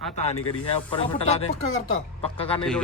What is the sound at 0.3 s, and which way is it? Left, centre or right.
Speech, left.